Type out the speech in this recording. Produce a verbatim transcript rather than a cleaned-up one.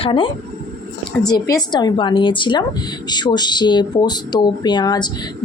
এখানে যে পেস্টটা আমি বানিয়েছিলাম, সর্ষে, পোস্ত, পেঁয়াজ।